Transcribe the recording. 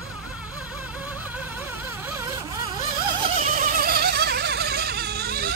(no speech)